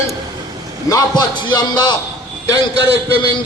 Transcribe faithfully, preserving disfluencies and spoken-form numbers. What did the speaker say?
না পাচ্ছি আমরা ট্যাঙ্কারের পেমেন্ট।